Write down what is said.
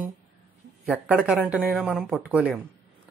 ఎక్కడ కరెంటునైనా మనం పట్టుకోలేము.